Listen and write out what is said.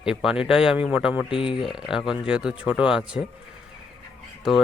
এই পানিটাই আমি মোটামুটি এখন যেহেতু ছোট আছে, তো।